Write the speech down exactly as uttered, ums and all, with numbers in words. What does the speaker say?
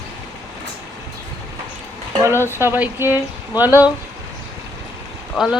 বলো সবাইকে, বলো বলো।